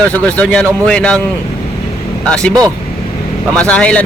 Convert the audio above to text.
So gusto niyan umuwi ng Cebu. Pamasahe lang.